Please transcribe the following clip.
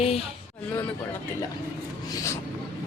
വന്ന് വന്ന് കൊള്ളത്തില്ല.